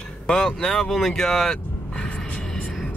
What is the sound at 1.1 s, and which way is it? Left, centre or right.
Vehicle, centre.